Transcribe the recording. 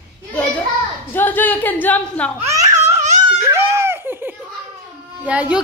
Jojo, Jojo, you can jump now. Yeah, you.